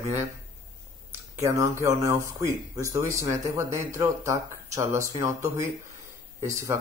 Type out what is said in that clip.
Che hanno anche on e off qui. Questo qui si mette qua dentro, tac, c'ha lo spinotto qui e si fa.